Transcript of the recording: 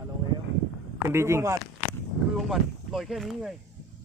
ขึ้นดีจริง คือบังหมัดลอยแค่นี้ไง